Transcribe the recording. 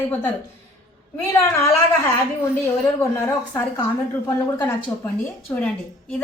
అయిపోతారు. మీలో నాలాగా హ్యాపీ ఉండి ఎవరెవరు కొన్నారో ఒకసారి కామెంట్ రూపంలో కూడా నాకు చెప్పండి. చూడండి, ఇది.